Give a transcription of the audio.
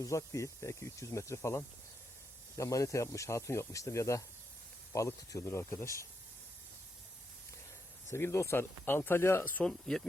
Uzak değil. Belki 300 metre falan. Ya manita yapmış, hatun yapmıştır ya da balık tutuyordur arkadaş. Sevgili dostlar, Antalya son 70